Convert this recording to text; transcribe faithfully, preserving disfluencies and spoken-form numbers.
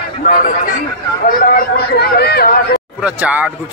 पूरा चाट।